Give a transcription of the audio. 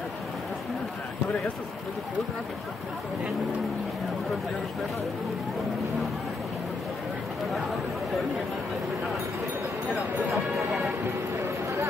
Aber der erste ist wirklich großartig. 20 Jahre später.